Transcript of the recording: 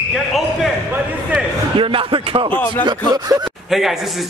Get open! What is this? You're not a coach. Oh, I'm not a coach. Hey guys, this is